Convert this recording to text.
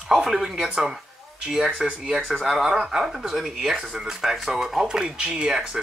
Hopefully we can get some GXs, EXs. I don't think there's any EXs in this pack, so hopefully GXs.